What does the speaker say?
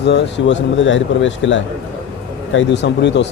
शिवसेनेमध्ये जाहीर प्रवेश केला आहे. काही दिवसांपूर्वी.